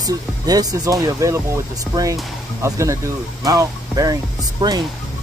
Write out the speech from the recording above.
This is only available with the spring. I was gonna do mount, bearing, spring.